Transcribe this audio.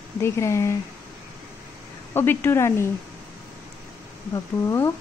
देख रहे हैं। ओ बिट्टू रानी बाबू।